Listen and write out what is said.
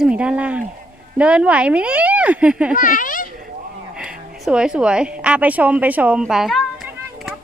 จะมีด้านล่าง เดินไหวไหมเนี่ย สวยสวยอ่ะไปชมไปชมไป